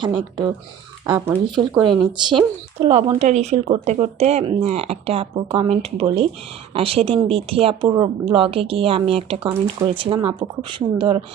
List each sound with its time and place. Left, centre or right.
0.0 s speech: right